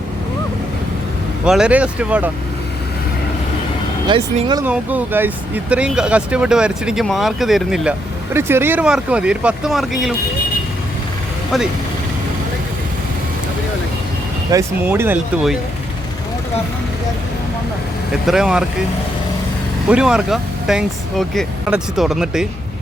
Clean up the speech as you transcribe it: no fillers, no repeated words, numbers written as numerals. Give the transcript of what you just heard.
വളരെ കഷ്ടപ്പാടാ ഗൈസ്. നിങ്ങൾ നോക്കൂ ഗൈസ്, ഇത്രയും കഷ്ടപ്പെട്ട് വരച്ചിട്ട് എനിക്ക് മാർക്ക് തരുന്നില്ല. ഒരു ചെറിയൊരു മാർക്ക് മതി, ഒരു 10 മാർക്കെങ്കിലും മതി ഗൈസ്. മൂടി നിലത്ത് പോയി. എത്ര മാർക്ക്? ഒരു മാർക്കാ? Thanks. Okay, അടച്ച് തുറന്നിട്ട്.